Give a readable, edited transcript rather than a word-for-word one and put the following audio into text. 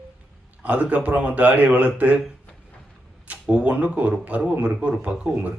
அதுக்கப்புறம் அவன் தாடியை வளர்த்து, ஒவ்வொன்றுக்கும் ஒரு பருவம் இருக்குது, ஒரு பக்குவம் இருக்குது.